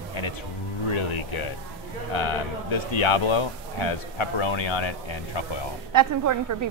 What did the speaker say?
And it's really good. This Diabolo has pepperoni on it and truffle oil. That's important for people.